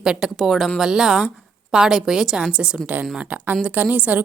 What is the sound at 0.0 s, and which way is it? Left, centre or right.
A woman's voice, centre.